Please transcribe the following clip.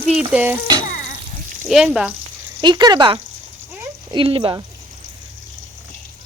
ಇದೆ. ಏನು ಬಾ, ಈ ಕಡೆ ಬಾ, ಇಲ್ಲಿ ಬಾ.